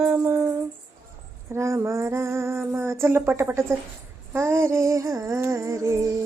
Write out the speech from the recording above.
रामा रामा, चल पटापटा चल. हरे हरे.